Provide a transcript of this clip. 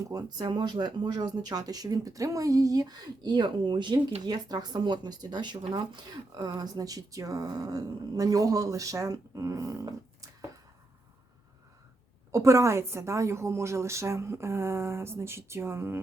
Це може означати, що він підтримує її, і у жінки є страх самотності, да, що вона, значить, на нього лише опирається, да, його може лише значить,